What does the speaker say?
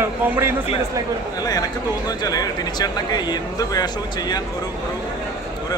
കോമഡിയിൽ നിന്ന് സീരിയസിലേക്ക് വരുമ്പോൾ? അല്ല, എനിക്ക് തോന്നുന്നു വെച്ചാൽ ടിനിച്ചേട്ടനൊക്കെ എന്ത് വേഷവും ചെയ്യാൻ ഒരു ഒരു ഒരു